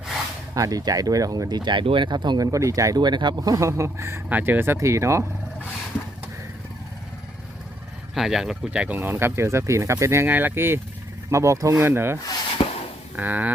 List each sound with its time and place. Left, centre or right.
0.5 s speech: right
2.5 s speech: right
3.0 s speech: right
8.1 s speech: centre
8.8 s speech: right
10.2 s speech: right
11.8 s speech: right
13.1 s speech: right